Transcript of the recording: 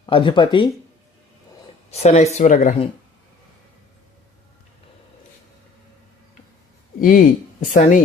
అధిపతి శనైశ్వర గ్రహం. ఈ శని